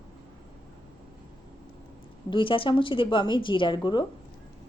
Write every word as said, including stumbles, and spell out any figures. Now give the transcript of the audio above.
দুই চা চামচ দেবো আমি জিরার গুঁড়ো।